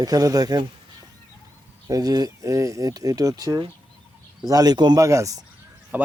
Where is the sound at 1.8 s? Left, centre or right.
Right.